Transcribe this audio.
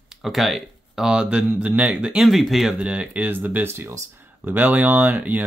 Okay, the MVP of the deck is the Bystials. Lubellion, you know,